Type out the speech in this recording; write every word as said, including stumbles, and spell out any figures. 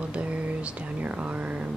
Shoulders, down your arm.